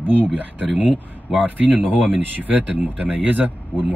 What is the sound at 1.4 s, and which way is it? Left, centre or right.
Speech, right.